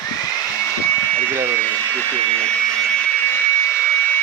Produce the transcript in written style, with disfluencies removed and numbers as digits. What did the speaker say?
அடிக்கிறாரு பாருங்க, ஜேசிபி.